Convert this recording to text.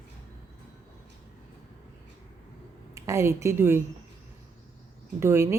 આ રીતે ધોઈને.